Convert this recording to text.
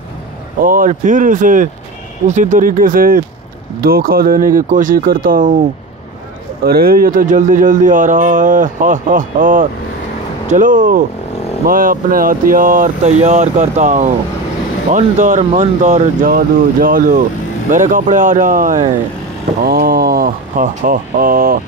और फिर इसे उसी तरीके से धोखा देने की कोशिश करता हूँ। अरे ये तो जल्दी जल्दी आ रहा है। हा हा हा। चलो मैं अपने हथियार तैयार करता हूँ। मंतर मंतर जादू जादू, मेरे कपड़े आ जाएं। हाँ हा हा हा।